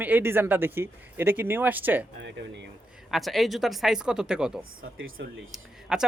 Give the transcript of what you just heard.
এই ডিজাইনটা দেখি, এটা কি নিউ আসছে? হ্যাঁ, এটাও নিউ। আচ্ছা, এই জুতার সাইজ কত থেকে কত? 36-40। আচ্ছা।